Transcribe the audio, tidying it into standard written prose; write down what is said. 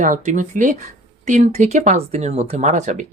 Ultimately 3 থেকে 5 দিনের মধ্যে মারা যাবে।